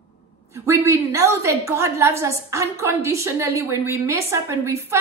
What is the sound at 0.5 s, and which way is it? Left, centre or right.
A woman's voice, centre.